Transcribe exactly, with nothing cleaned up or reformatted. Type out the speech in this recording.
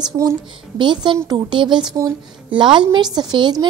Spoon, बेसन to table spoon, लाल मिर्च, सफ़ेद मिर्च।